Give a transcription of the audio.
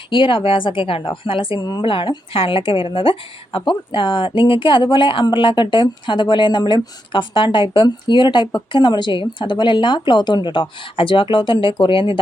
ഈ ഒരു അഭയാസൊക്കെ കണ്ടോ, നല്ല സിമ്പിളാണ് ഹാൻഡിലൊക്കെ വരുന്നത്. അപ്പം നിങ്ങൾക്ക് അതുപോലെ അംബ്രല്ല കട്ട്, അതുപോലെ നമ്മൾ കഫ്താൻ ടൈപ്പ്, ഈ ഒരു ടൈപ്പൊക്കെ നമ്മൾ ചെയ്യും. അതുപോലെ എല്ലാ ക്ലോത്തും ഉണ്ട് കേട്ടോ. അജ്വ ക്ലോത്ത് ഉണ്ട്, കൊറിയൻ.